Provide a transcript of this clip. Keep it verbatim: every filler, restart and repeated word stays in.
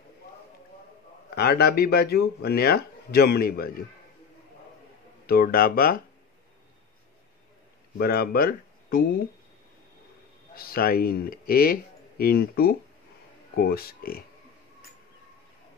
આ ડાબી બાજુ અને આ જમણી બાજુ તો ડાબા બરાબર two sine A into cos A.